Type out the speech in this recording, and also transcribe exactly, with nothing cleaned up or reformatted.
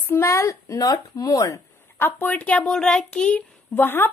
Smell not mourn. अब poet क्या बोल रहा है कि वहां।